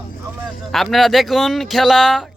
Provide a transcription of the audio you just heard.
আপনারা দেখুন খেলা।